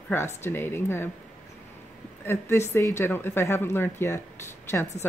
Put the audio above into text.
Procrastinating. At this age, if I haven't learned yet, chances